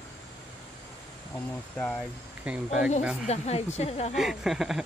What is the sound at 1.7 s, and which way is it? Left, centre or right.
Speech, centre.